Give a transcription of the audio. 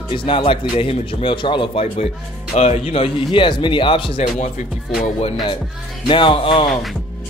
It's not likely that him and Jermell Charlo fight, but you know, he has many options at 154 or whatnot. Now,